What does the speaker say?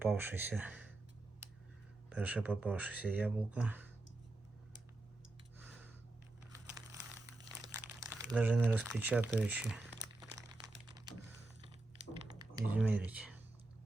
Перше попавшееся яблуко. Даже не распечатаючи, измерить.